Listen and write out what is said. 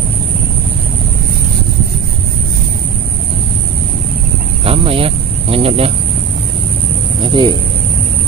Lama ya ngenyotnya. Nanti.